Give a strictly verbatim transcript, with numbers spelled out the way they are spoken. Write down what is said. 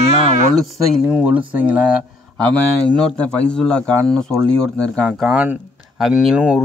எல்லாம் ஒழுசையிலையும் ஒழுசைங்களா. அவன் இன்னொருத்தன் ஃபைசுல்லா கான்னு சொல்லி ஒருத்தன் இருக்கான் கான், அவங்களும் ஒரு.